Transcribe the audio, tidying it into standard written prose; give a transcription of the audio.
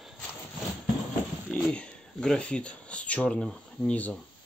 И графит с черным низом.